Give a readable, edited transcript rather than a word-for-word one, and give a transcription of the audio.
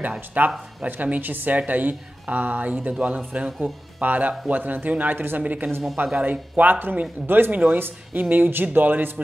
Tá? Praticamente certa aí a ida do Alan Franco para o Atlanta United. Os americanos vão pagar aí 2 milhões e meio de dólares por